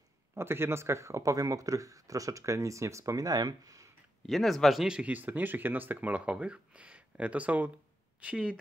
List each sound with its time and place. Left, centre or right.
0.3 s speech: right
4.3 s speech: centre
4.8 s speech: centre
5.1 s speech: right